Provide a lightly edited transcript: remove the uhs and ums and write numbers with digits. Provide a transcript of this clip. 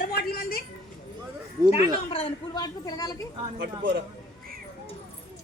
Bottle మంది భూమి మీద. పూల బాటిల్ పిల్లగాలకి. పట్టుకోరా.